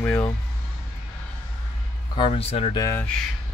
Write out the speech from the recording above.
Wheel, carbon center dash.